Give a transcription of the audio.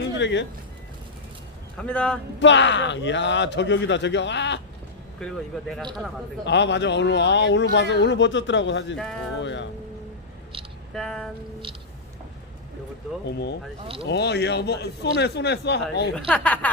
형들에게. 갑니다. 빵! 이야, 저격이다, 저격. 아! 그리고 이거 내가 하나 만든 거. 아, 맞아. 오늘 봐서 오늘 멋졌더라고, 사진. 짠. 오야. 짠. 요것도 어머. 받으시고. 어, 예, 어머. 쏘네, 쏘네, 쏴. 어우.